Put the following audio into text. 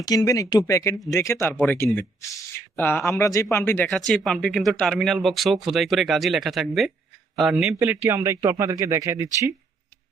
কিনবেন একটু প্যাকেট দেখে তারপরে কিনবেন। আমরা যে পাম্পটি দেখাচ্ছি এই পাম্পটি কিন্তু টার্মিনাল বক্সও খোদাই করে গাজী লেখা থাকবে। আর নেম প্লেটটি আমরা একটু আপনাদেরকে দেখাই দিচ্ছি।